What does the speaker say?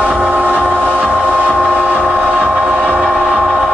(no speech)